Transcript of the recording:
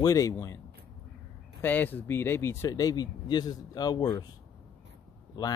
Where they went. Pastors be just as worse.